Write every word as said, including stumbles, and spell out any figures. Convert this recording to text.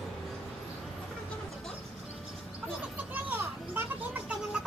Kasi siksik lang eh. Dapat din magkanyan.